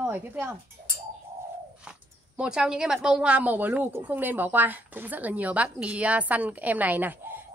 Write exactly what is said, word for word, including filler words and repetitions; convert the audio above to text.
Rồi tiếp theo, một trong những cái mặt bông hoa màu blue cũng không nên bỏ qua. Cũng rất là nhiều bác đi săn em này này.